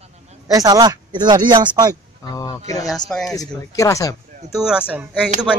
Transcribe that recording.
Salah, itu tadi yang spike. Oh, kira yang spike yang gitu. Kira rasem. Itu rasem. Itu.